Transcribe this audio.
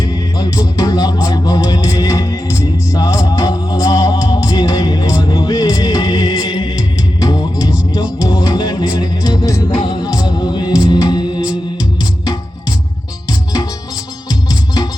கல்புக்குள்ள ஆள்பவனே, இன்ஷா அல்லாஹ் விரைவில் வருவேன். உன் இஷ்டம் போல நினைச்சதெல்லாம் தருவேன்.